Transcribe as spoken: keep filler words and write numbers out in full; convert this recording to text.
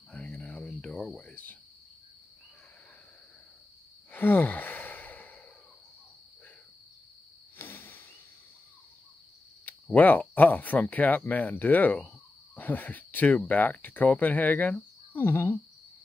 Hanging out in doorways. Well, uh, from Kathmandu to back to Copenhagen. Mm-hmm.